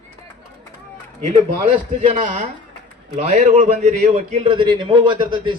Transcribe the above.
ಇಲ್ಲಿ ಬಹಳಷ್ಟು ಜನ ಲಾಯರ್ಗಳು ಬಂದಿರಿ, ವಕೀಲರದಿರಿ, ನಿಮಗೂ ಗೊತ್ತಿರ್ತೈತಿ.